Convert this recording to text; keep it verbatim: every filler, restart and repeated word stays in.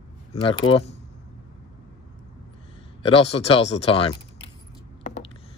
Isn't that cool? It also tells the time.